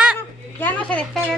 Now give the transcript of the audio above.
Ya no se despega.